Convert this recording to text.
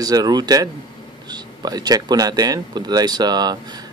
Rooted. Check po natin. Punta tayo sa